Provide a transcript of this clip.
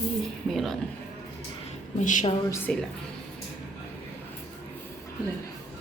Meron. May shower sila. Yan.